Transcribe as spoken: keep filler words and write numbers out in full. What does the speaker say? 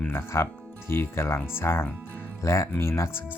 นะครับที่กำลังสร้าง และมีนักศึก